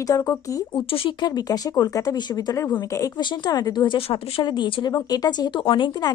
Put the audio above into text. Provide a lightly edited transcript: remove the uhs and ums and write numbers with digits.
বিতর্ক কি? উচ্চশিক্ষার বিকাশে কলকাতা বিশ্ববিদ্যালয়ের ভূমিকা। এই কোয়েশ্চেনটা আমাদের 2017 সালে দিয়েছিল এবং এটা যেহেতু অনেকদিন আগে।